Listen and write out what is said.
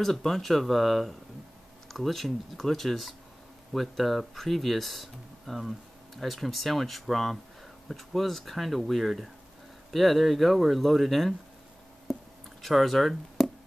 There's a bunch of glitches with the previous Ice Cream Sandwich ROM, which was kind of weird. But yeah, there you go. We're loaded in. Charizard.